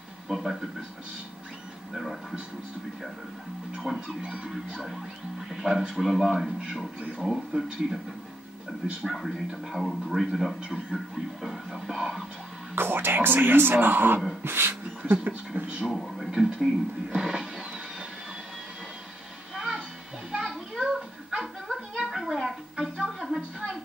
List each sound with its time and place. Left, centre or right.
0.3 s speech: centre
3.9 s music: centre
4.2 s speech: right
5.5 s music: centre
7.0 s speech: right
7.2 s music: centre
9.0 s speech: centre
11.4 s music: centre
12.7 s speech: right
14.4 s dog: right
15.2 s speech: right
16.3 s music: centre
17.1 s a sound: centre
19.5 s music: centre